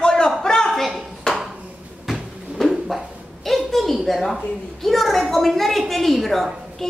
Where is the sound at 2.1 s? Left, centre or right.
Centre.